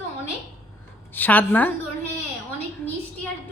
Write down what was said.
অনেক স্বাদ না? সুন্দর, হ্যাঁ, অনেক মিষ্টি আর।